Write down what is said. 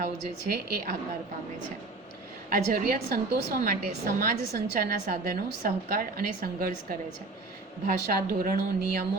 જે છે એ આકાર પામે છે. આ જરૂરિયાત સંતોષવા માટે સમાજ સંચારના સાધનો સહકાર અને સંઘર્ષ કરે છે. ભાષા, ધોરણો, નિયમો.